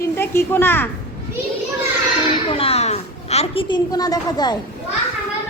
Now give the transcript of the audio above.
তিনটা কি কোনা? তিন কোনা। আর কি তিন কোনা দেখা যায়?